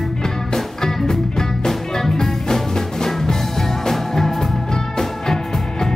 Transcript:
(no speech)